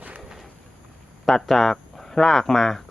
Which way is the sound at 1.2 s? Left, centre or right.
Centre.